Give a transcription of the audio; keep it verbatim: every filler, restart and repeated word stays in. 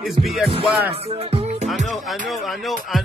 It's B X Y. I know, I know, I know, I